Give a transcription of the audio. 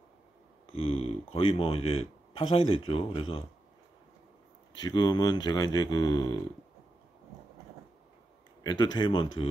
그 거의 뭐 이제 파산이 됐죠. 그래서 지금은 제가 이제 그 엔터테인먼트.